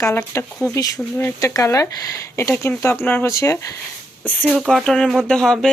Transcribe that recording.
কালারটা খুবই সুন্দর একটা কালার। এটা কিন্তু আপনার হচ্ছে সিল্ক কটনের মধ্যে হবে।